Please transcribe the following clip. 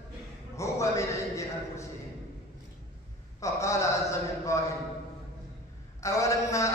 هو من عند أنفسهم. فقال عز من قائل: أولما.